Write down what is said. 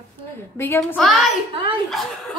Bigyan mo sila. Ay! Ay!